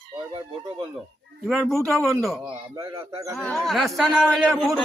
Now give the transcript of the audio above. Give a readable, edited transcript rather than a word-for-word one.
এবার ভোটও বন্ধ। এবার ভোটও বন্ধ, রাস্তা না হলে ভোট।